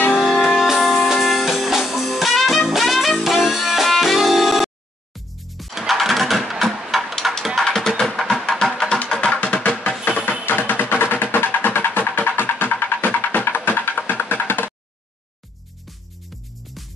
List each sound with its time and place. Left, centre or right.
0.2 s music: centre
5.8 s vehicle: centre
6.6 s a sound: centre
7.6 s music: centre
8.7 s music: centre
9.2 s music: left
10.7 s music: left
12.1 s music: left
14.3 s a sound: left